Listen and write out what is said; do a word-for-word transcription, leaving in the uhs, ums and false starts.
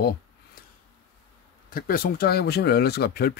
택배 송장에 보시면 연락처가 별표.